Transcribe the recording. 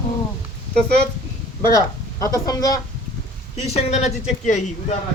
तसंच बघा, आता समजा ही शेंगदाण्याची चक्की आहे ही उदाहरणार्थ.